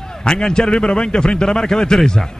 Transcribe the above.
A enganchar el número 20 frente a la marca de Teresa.